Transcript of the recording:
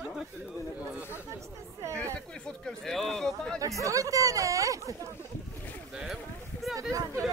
Otočte se. Kvůli fotkám, Jo. Tak stojte, ne? Ne.